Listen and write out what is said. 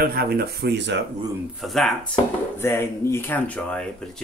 Don't have enough freezer room for that, then you can dry it, but it